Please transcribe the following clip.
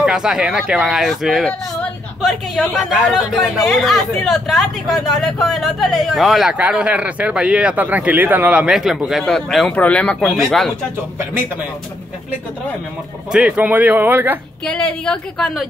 Casa ajena, ¿qué van a decir? Porque yo cuando hablo con él, así lo trato, y cuando hablo con el otro le digo... No, la Caro es de reserva, allí ella está tranquilita, no la mezclen, porque esto es un problema conyugal. Momento, muchachos, permítame, explica otra vez, mi amor, por favor. Sí, ¿cómo dijo Olga? Que le digo que cuando